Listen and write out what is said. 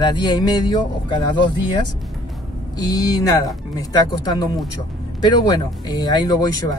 día y medio o cada 2 días y nada, me está costando mucho. Pero bueno, ahí lo voy llevando.